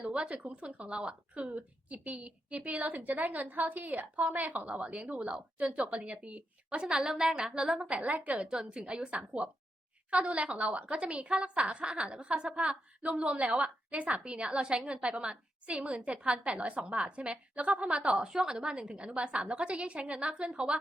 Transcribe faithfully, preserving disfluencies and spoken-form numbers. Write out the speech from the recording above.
รู้ว่าจุดคุ้มทุนของเราอ่ะคือกี่ปี กี่ปีเราถึงจะได้เงินเท่าที่พ่อแม่ของเราอ่ะเลี้ยงดูเราจนจบปริญญาตรีเพราะฉะนั้นเริ่มแรกนะเราเริ่มตั้งแต่แรกเกิดจนถึงอายุสามขวบ ค่าดูแลของเราอ่ะก็จะมีค่ารักษาค่าอาหารแล้วก็ค่าเสื้อผ้ารวมๆแล้วอ่ะในสามปีเนี้ยเราใช้เงินไปประมาณ สี่หมื่นเจ็ดพันแปดร้อยสอง บาทใช่ไหมแล้วก็พอมาต่อช่วงอนุบาลหนึ่งถึงอนุบาลสามเราก็จะยิ่งใช้เงินมากขึ้นเพราะว่า